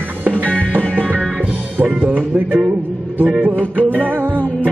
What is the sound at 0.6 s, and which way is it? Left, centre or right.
Music, right.